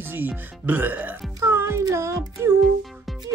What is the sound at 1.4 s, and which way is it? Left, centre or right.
Music, right.